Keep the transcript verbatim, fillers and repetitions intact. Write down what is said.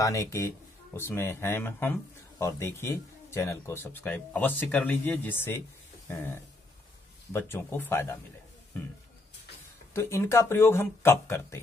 बताने के उसमें हैं हम। और देखिए, चैनल को सब्सक्राइब अवश्य कर लीजिए जिससे बच्चों को फायदा मिले। तो इनका प्रयोग हम कब करते हैं?